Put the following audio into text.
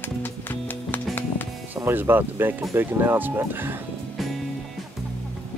Somebody's about to make a big announcement.